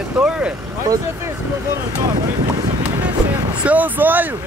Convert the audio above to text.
Olha o que você fez com o meu volante, ó. Agora ele fica subindo e descendo. Seu zóio.